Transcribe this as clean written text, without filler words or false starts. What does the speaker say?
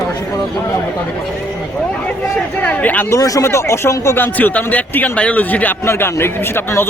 করার জন্য আমরা তাদের পাশে সবসময় থাকবো। এই আন্দোলনের সময় তো অসংখ্য গান ছিল, তার মধ্যে একটি গান ভাইরাল হয়েছে, সেটি আপনার গান। এই বিষয়টা আপনার নজর।